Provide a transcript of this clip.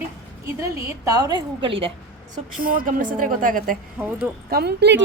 ಇದರಲ್ಲಿ ತಾವ್ರೆ ಹೂಗಳಿದೆ. ಸೂಕ್ಷ್ಮವಾಗಿ ಗಮನಿಸಿದ್ರೆ ಗೊತ್ತಾಗತ್ತೆ. ಹೌದು. ಕಂಪ್ಲೀಟ್.